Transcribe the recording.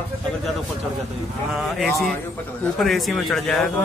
अगर ज़्यादा ऊपर चढ़ गया तो। हाँ, एसी ऊपर एसी में चढ़ जाएगा।